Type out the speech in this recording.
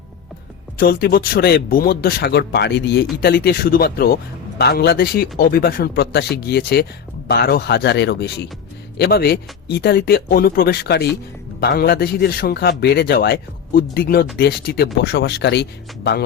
চলতি বছরে ভূমধ্যসাগর পাড়ি দিয়ে ইতালিতে শুধুমাত্র বাংলাদেশি অভিবাসন প্রত্যাশী গিয়েছে 12,000-এরও বেশি। এভাবে ইতালিতে অনুপ্রবেশকারী বাংলাদেশিদের সংখ্যা বেড়ে যাওয়ায় উদ্বিগ্ন দেশটিতে বসবাসকারী বাংলা।